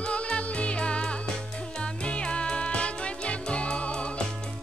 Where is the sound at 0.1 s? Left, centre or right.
Left.